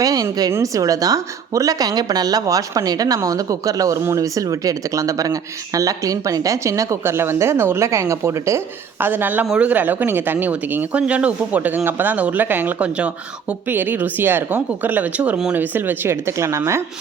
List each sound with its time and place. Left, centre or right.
0.0 s a woman's voice: right